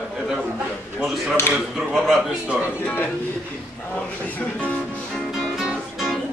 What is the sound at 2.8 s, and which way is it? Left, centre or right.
Speech, left.